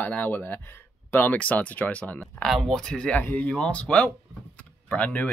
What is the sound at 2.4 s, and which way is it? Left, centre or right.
Speech, centre.